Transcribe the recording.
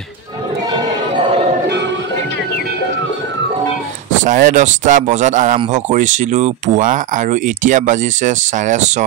10:30 বজাত আৰম্ভ কৰিছিলোঁ পুৱা আৰু এতিয়া বাজিছে 6:30।